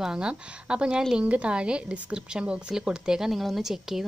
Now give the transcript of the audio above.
വാങ്ങാം. അപ്പോൾ ഞാൻ ലിങ്ക് താഴെ ഡിസ്ക്രിപ്ഷൻ ബോക്സിൽ കൊടുത്തേക്കാം, നിങ്ങളൊന്ന് ചെക്ക് ചെയ്ത്.